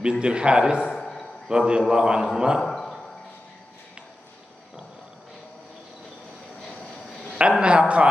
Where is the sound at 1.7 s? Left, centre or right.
Centre.